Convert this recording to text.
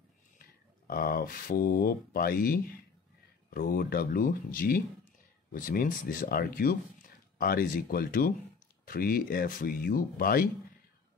4 pi rho W G, which means this is r cube. R is equal to 3FU by